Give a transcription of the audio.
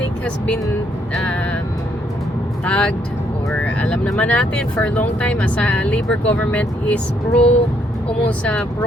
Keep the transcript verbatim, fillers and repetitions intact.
Has been um, tagged or alam naman natin for a long time as a Labor government is pro almost uh, pro.